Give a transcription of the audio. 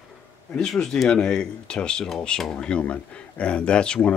And this was DNA tested also human, and that's one